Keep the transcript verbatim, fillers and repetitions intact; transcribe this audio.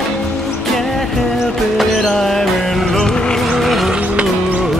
Can't help it, I'm in love.